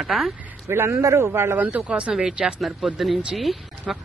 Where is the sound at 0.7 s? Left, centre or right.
Right.